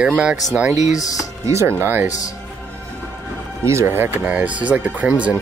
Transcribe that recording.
Air Max 90s. These are nice. These are hecka nice. These are like the crimson.